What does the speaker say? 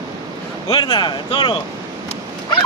¡Fuerza, el toro!